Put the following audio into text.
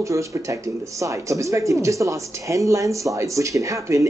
Protecting the site. For perspective, just the last 10 landslides, which can happen